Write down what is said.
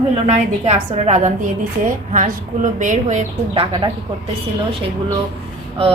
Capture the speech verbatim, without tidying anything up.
হলো না, এদিকে আসরের আজান দিয়ে দিছে। হাঁসগুলো বের হয়ে খুব ডাকাডাকি করতেছিল, সেগুলো।